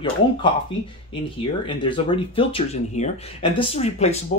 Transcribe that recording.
Your own coffee in here, and there's already filters in here, and this is replaceable.